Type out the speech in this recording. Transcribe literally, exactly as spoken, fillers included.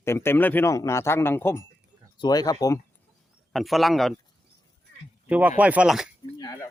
เต็มเต็มๆเลยพี่น้องหน้าทางดังคม สวยครับผม อันฝรั่งกัน คือว่าควายฝรั่ง มีหยาแล้ว